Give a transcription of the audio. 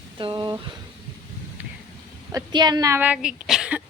તો અત્યારના વાગી.